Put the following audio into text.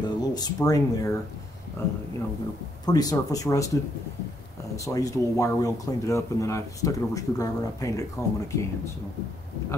The little spring there, you know, they're pretty surface rusted. So I used a little wire wheel and cleaned it up, and then I stuck it over a screwdriver and I painted it chrome in a can. So I